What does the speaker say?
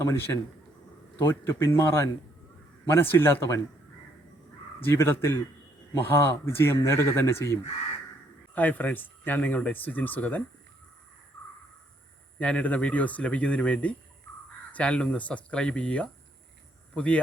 മനുഷ്യൻ, തോറ്റു പിന്മാറാൻ മനസ്സില്ലാത്തവൻ ജീവിതത്തിൽ മഹാവിജയം നേടുക തന്നെ ചെയ്യും. ഹായ് ഫ്രണ്ട്സ്, ഞാൻ നിങ്ങളുടെ സുജിൻ സുഗതൻ. ഞാനിടുന്ന വീഡിയോസ് ലഭിക്കുന്നതിന് വേണ്ടി ചാനലൊന്ന് സബ്സ്ക്രൈബ് ചെയ്യുക. പുതിയ